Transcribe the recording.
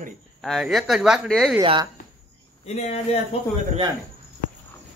આ એક જ વાકડી આવી આ. એને આજે ચોથું વેતર વ્યાણે.